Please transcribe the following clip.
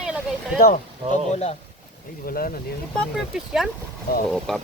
Ito bola. Ay, wala na. Di Puffer fish yan? Oo,.